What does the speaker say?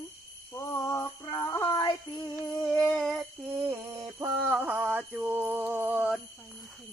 600 ปี ที่พ่อจุด